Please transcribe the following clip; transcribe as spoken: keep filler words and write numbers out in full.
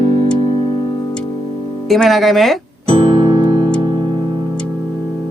A minor ကိုင်မယ်။